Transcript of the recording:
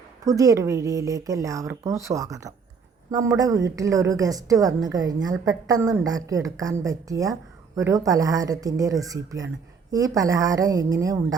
പുതിയൊരു വീഡിയോയിലേക്ക് എല്ലാവർക്കും സ്വാഗതം. നമ്മുടെ വീട്ടിലൊരു ഗസ്റ്റ് വന്നു കഴിഞ്ഞാൽ പെട്ടെന്ന് ഉണ്ടാക്കിയെടുക്കാൻ പറ്റിയ ഒരു പലഹാരത്തിന്റെ റെസിപ്പിയാണ്. ഈ പലഹാരം എങ്ങനെ